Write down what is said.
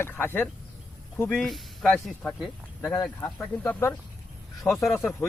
ঘাসের খুবই ক্রাইসিস থাকে, দেখা যায় ঘাসটা কিন্তু আপনার সচরাচর।